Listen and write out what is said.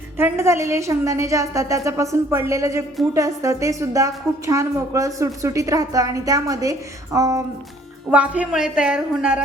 थंड झालेले शेंगदाणे जे असतात त्याच्यापासून पडलेलं जे कूट असतं ते सुद्धा खूप छान मोकळं सुटसुटीत राहतं आणि त्यामध्ये वाफेमुळे तयार होणारा.